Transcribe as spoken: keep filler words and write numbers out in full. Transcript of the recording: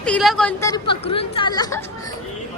तिला कोणतरी पकडून चाला.